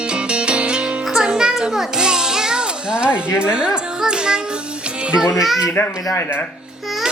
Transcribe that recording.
คนนั่งหมดแล้ว ใช่ยืนแล้วนะ คนนั่ง อยู่บนเวทีนั่งไม่ได้นะ ฮะ